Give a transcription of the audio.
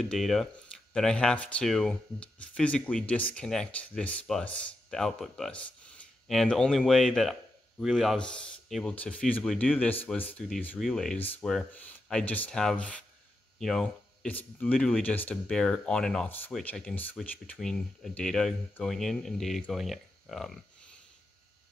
Data, then I have to physically disconnect this bus, the output bus. And the only way that really I was able to feasibly do this was through these relays, where I just have, you know, it's literally just a bare on and off switch. I can switch between a data going in and data going